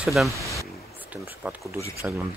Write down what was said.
7. W tym przypadku duży przegląd.